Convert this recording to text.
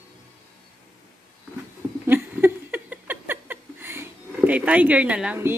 Kay Tiger na lang.